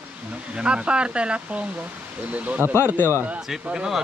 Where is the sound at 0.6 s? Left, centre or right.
Right.